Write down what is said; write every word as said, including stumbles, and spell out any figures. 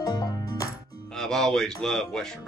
I've always loved Western.